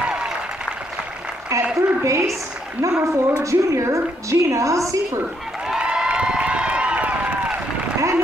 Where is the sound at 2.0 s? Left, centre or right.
Right.